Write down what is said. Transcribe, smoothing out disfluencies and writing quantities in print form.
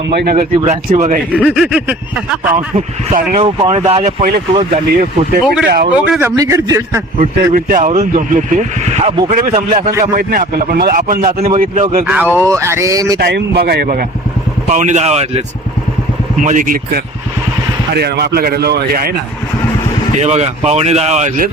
संभाजीनगरची branch बघा ही. 9:30, 9:45च्या पहिले close झाली. पुढच्या बोकडे बोकडे जमणी करते. पुढच्या बिडच्या आवरून झोपले ते. हा, बोकडे बी संपले असं का माहित नाही आपल्याला, पण मग आपण जाताना बघितल्यावर गर्दी. अहो, अरे मी टाइम बघा, हे बघा, 9:45 वाजलेच. मध्ये क्लिक कर. अरे यार, मग आपल्या गाड्याला हे आहे ना, हे बघा, 9:45 वाजलेत.